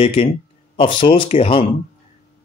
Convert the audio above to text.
लेकिन अफसोस कि हम।